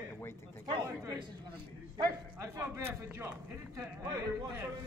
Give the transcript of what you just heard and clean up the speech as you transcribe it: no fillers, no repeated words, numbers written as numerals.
The weight to take Perfect this is gonna be. Perfect. I feel bad for Joe. Hit it to.